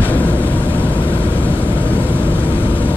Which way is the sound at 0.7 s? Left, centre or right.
Left.